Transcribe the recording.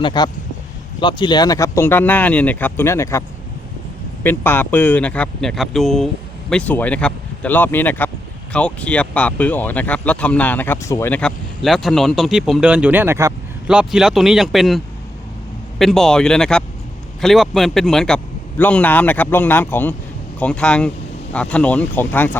นะครับ รอบที่แล้วนะครับ ตรงด้านหน้าเนี่ยนะครับตรงเนี้ยนะครับ เป็นป่าปือนะครับเนี่ยครับดูไม่สวยนะครับ แต่รอบนี้นะครับเขาเคลียร์ป่าปือออกนะครับ แล้วทำนานะครับสวยนะครับ แล้วถนนตรงที่ผมเดินอยู่เนี่ยนะครับ รอบที่แล้วตรงนี้ยังเป็นบ่ออยู่เลยนะครับเขาเรียกว่าเหมือนกับร่องน้ำนะครับร่องน้ำของทางถนนของทางส